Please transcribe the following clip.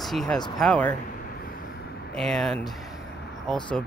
He has power, and also